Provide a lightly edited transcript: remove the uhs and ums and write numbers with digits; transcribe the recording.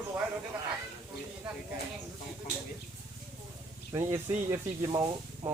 นี่ FC กี่เมา